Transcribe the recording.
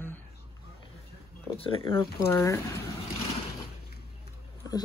Go to the airport. It's